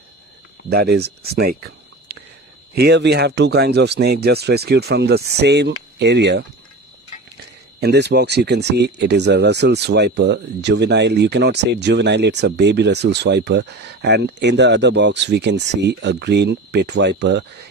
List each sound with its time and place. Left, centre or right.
0.7 s speech: right
2.7 s speech: right
7.8 s speech: right